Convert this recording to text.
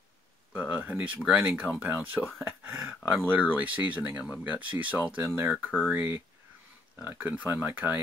I need some grinding compound, so I'm literally seasoning them. I've got sea salt in there, curry. I couldn't find my cayenne.